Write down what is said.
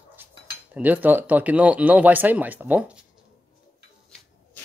Entendeu? Então aqui não vai sair mais, tá bom?